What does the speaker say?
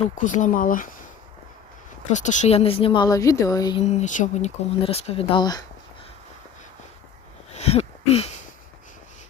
Руку зламала. Просто що я не знімала відео і нічого нікому не розповідала.